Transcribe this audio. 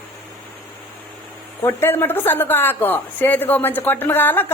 కొట్టేది మటుకు సల్లుకోకు, చేతికో మంచి కొట్టను కావాలా.